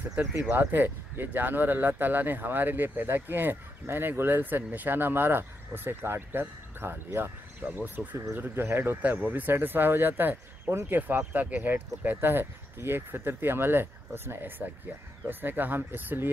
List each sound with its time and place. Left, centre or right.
0.2 s speech: right